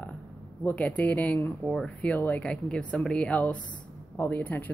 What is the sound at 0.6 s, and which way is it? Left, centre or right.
A woman's voice, left.